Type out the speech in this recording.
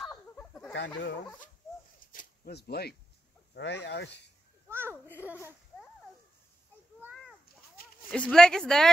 Can't do. Where's Blake? Right out. Is Blake is there?